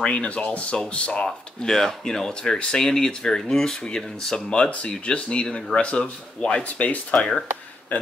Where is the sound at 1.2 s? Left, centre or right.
Centre; by 7.1 s left.